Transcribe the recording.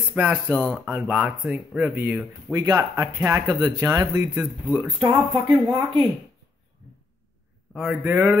Special unboxing review. We got Attack of the Giant Leeches Blue. Stop fucking walking! Alright, there.